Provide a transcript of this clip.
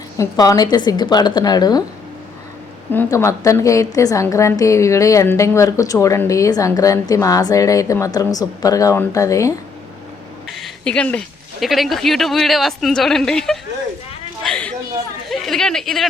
ఇంక పవన్ అయితే సిగ్గుపడుతున్నాడు. ఇంకా మొత్తానికి అయితే సంక్రాంతి వీడియో ఎండింగ్ వరకు చూడండి. సంక్రాంతి మా సైడ్ అయితే మాత్రం సూపర్గా ఉంటుంది. ఇకండి ఇక్కడ ఇంకొక యూట్యూబ్ వీడియో వస్తుంది చూడండి. ఇదిగండి.